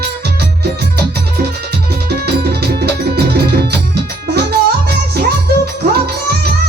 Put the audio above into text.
ভালোবেসে দুঃখ।